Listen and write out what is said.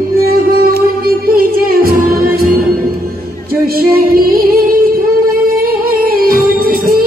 वो उनकी जवानी जो शहीद हुए हैं उनकी।